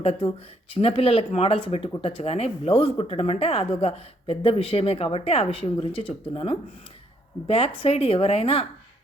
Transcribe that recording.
కుట్టచ్చు, చిన్నపిల్లలకి మోడల్స్ పెట్టి కుట్టచ్చు. కానీ బ్లౌజ్ కుట్టడం అంటే అదొక పెద్ద విషయమే కాబట్టి ఆ విషయం గురించి చెప్తున్నాను. బ్యాక్ సైడ్ ఎవరైనా